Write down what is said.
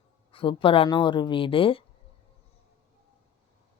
சூப்பரான ஒரு வீடு.